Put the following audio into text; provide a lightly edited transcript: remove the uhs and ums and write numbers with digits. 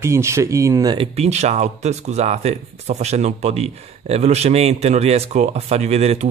Pinch in e pinch out. Scusate, sto facendo un po' di velocemente, non riesco a farvi vedere tutto.